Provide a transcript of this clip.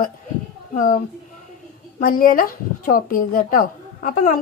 മല്ലിയില ചോപ്പ് ചെയ്ത് കേട്ടോ. അപ്പം.